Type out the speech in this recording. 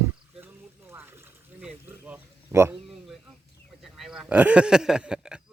เดี๋ยวมันมุดเมื่อวานไม่มี บ่ งงเลยเอ้ามาจากไหนวะ